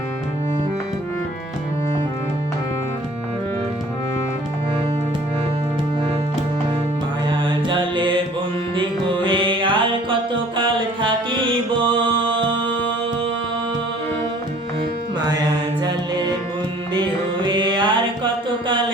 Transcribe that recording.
মায়া জালে বন্দি হয়ে আর কতকাল থাকিব, মায়া জালে বন্দি হয়ে আর কতকাল।